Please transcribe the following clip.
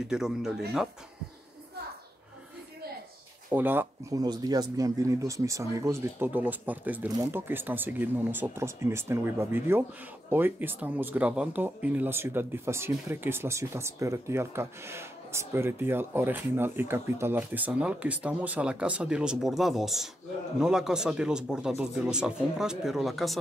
يديروا منه les nappes. Hola, buenos días, bienvenidos mis amigos de todas las partes del mundo que están siguiendo nosotros en este nuevo video. Hoy estamos grabando en la ciudad de Fez siempre, que es la ciudad espiritual original y capital artesanal, que estamos a la casa de los bordados. No la casa de los bordados de los alfombras, pero la casa.